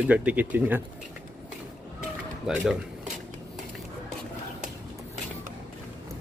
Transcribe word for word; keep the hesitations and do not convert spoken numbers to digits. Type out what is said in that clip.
Dirty kitchen yan. Tayo doon.